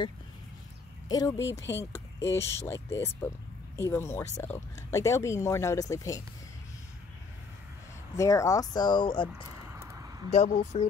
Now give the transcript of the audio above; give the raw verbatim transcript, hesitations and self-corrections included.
It'll be pink-ish like this, but even more so. Like, they'll be more noticeably pink. They're also a double fruit.